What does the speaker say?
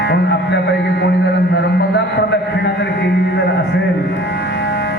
म्हणून आपल्यापैकी कोणी जर नर्मदा प्रदक्षिणा जर केलेली जर असेल.